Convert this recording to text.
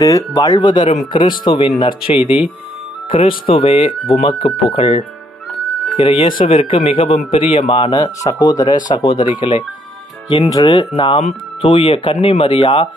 இது வாழ்வு தரும் கிறிஸ்துவின் நற்செய்தி. கிறிஸ்துவே உமக்கு புகழ். இயேசுவிற்கு மிகவும் பிரியமான சகோதர சகோதரிகளே, இன்று நாம் தூய கன்னிமரியா